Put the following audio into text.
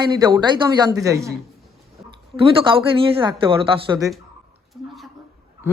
কাহিনীটা ওটাই তো আমি জানতে চাইছি। তুমি তো কাউকে নিয়ে এসে থাকতে পারো তার সাথে। তোমরা থাকো।